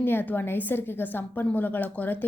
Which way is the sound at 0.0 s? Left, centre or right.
Left.